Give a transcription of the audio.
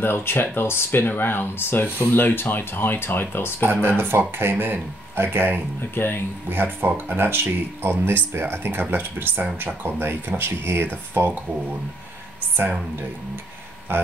They'll check, they'll spin around. So from low tide to high tide, they'll spin around. And then the fog came in again. Again. We had fog, and actually on this bit, I think I've left a bit of soundtrack on there. You can actually hear the foghorn sounding.